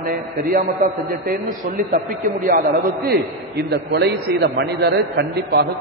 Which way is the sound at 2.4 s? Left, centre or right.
Right.